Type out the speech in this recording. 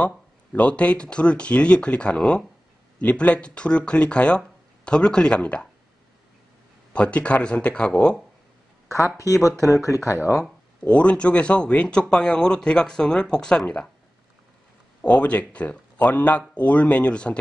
Rotate tool을 길게 클릭한 후 Reflect tool을 클릭하여 더블 클릭합니다. Vertical을 선택하고 카피 버튼을 클릭하여 오른쪽에서 왼쪽 방향으로 대각선을 복사합니다. Object, Unlock All 메뉴를 선택.